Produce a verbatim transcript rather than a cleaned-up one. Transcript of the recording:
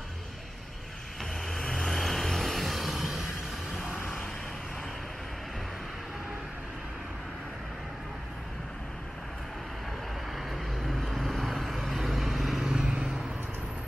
(no speech)